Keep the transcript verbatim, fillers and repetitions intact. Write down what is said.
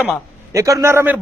ఎక్కడున్నారా మీరు?